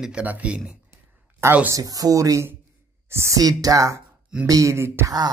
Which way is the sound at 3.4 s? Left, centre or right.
Right.